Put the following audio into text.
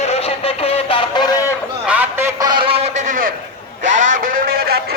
রসিদ দেখে তারপরে হাট ত্যাগ করার অনুমতি দিবেন। যারা গরু নিয়ে যাচ্ছে।